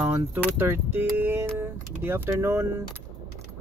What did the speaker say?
Around 2:13 in the afternoon.